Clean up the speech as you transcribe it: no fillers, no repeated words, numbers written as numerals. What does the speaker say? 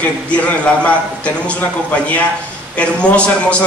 Que dieron el alma. Tenemos una compañía hermosa, hermosa.